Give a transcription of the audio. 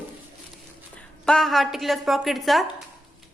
पहा, हा टिकल्याच पॉकेटचा.